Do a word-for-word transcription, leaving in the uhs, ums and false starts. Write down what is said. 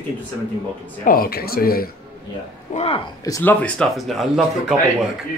fifteen to seventeen bottles, yeah. Oh, okay. So yeah, yeah. Yeah. Wow. It's lovely stuff, isn't it? I love the copper work.